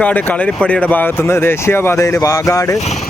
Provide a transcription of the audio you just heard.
കളരിപ്പടിയുടെ ഭാഗത്തുനിന്ന് ദേശീയപാതയിൽ വാഗഡ്